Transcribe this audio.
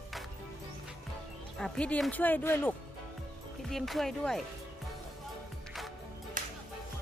อ่ะพี่ดีมช่วยด้วยลูก พี่ดีมช่วยด้วย